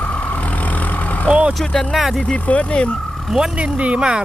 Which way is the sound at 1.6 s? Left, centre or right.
Centre.